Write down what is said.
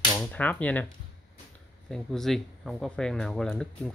Ngọn tháp nha nè. Phen Fuji không có phen nào gọi là nứt chân.